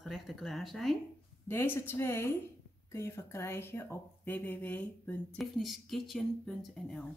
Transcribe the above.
Gerechten klaar zijn. Deze twee kun je verkrijgen op www.tiffanyskitchen.nl.